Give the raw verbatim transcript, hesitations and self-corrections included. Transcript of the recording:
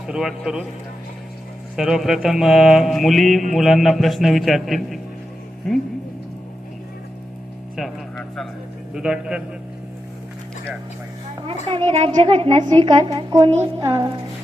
सुरुवात करू. सर्वप्रथम अ, मुली मुलांना प्रश्न विचारतील. हं? चला. दुधाटकर. भारताने राज्यघटना स्वीकार कोणी अ,